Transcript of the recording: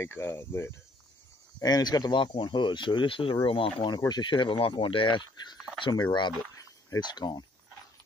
Lit. And it's got the Mach 1 hood, so this is a real Mach 1. Of course, they should have a Mach 1 dash. Somebody robbed it. It's gone.